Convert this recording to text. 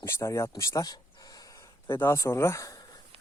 Yatmışlar. Ve daha sonra